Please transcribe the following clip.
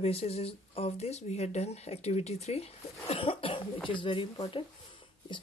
Basis of this we had done activity 3, which is very important.